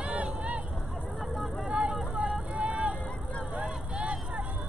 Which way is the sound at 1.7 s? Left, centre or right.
Right.